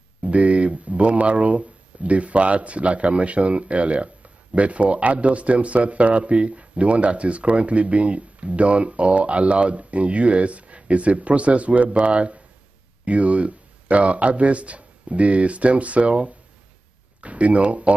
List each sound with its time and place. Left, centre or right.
0.2 s speech: right